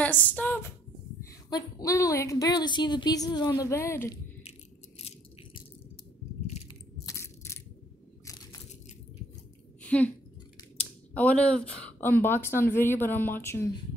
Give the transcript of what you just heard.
Messed up. Like, literally, I can barely see the pieces on the bed. I would have unboxed on video, but I'm watching.